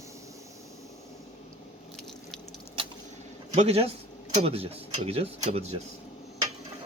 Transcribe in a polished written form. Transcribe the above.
Bakacağız, kapatacağız. Bakacağız, kapatacağız.